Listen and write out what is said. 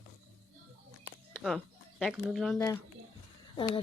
O, tak wygląda.